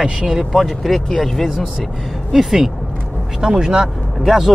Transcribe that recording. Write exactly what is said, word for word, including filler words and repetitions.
Caixinha ali, pode crer que às vezes não sei. Enfim, estamos na gasolina.